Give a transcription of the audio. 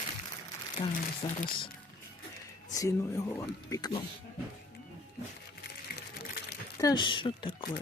Так, зараз ціну його вам пікну. Та що таке?